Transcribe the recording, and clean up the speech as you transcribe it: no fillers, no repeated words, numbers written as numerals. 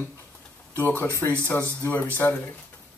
Do what Coach Freeze tells us to do every Saturday.